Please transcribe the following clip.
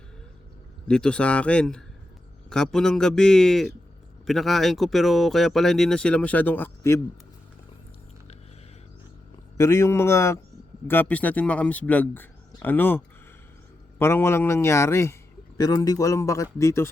Dito sa akin. Kapon ng gabi, pinakain ko pero kaya pala hindi na sila masyadong active. Pero yung mga guppies natin, mga kamis vlog, ano, parang walang nangyari. Pero hindi ko alam bakit dito.